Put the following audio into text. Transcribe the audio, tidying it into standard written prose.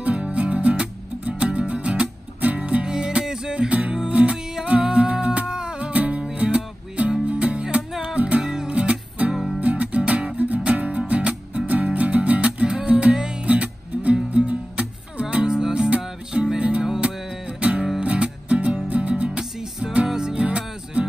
It isn't who we are, we are, we are. You're not beautiful. Hey, for hours last night, but you made it nowhere. See stars in your eyes.